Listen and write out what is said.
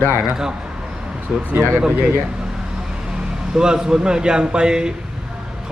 ได้นะ ครับ สูญเสียกันไปเยอะแยะ แต่ว่าส่วนมากยางไป